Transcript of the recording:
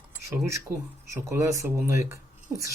Що ручку, що колеса, воно як. Ну, це.